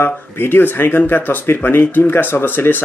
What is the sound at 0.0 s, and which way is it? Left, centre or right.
Speech, left.